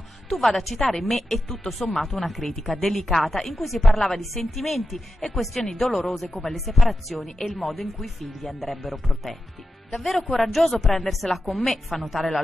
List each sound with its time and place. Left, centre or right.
0.3 s speech: centre